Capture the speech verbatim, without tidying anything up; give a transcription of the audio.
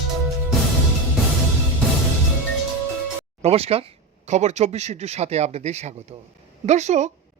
নমস্কার, খবর চব্বিশ ইন্টুর সাথে আপনাদের স্বাগত। দর্শক।